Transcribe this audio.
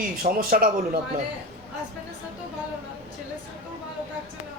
সমস্যাটা বলুন আপনার। মানে হাজবেন্ডের সাথেও ভালো না, ছেলের সাথেও ভালো থাকছে না।